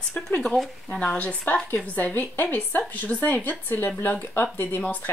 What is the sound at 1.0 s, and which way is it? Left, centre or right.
Speech, left.